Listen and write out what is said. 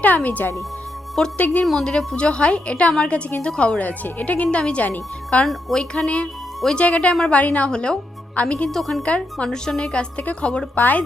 এটা আমি জানি। প্রত্যেক দিন মন্দিরে পুজো হয়, এটা আমার কাছে কিন্তু খবর আছে, এটা কিন্তু আমি জানি। কারণ ওইখানে ওই জায়গাটায় আমার বাড়ি না হলেও আমি কিন্তু ওখানকার মানুষজনের কাছ থেকে খবর পাই।